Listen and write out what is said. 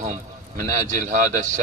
من أجل هذا الشعب.